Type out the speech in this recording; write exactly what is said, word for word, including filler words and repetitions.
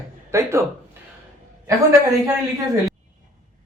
তাই তো? এখন দেখেন, এখানে লিখে ফেলি।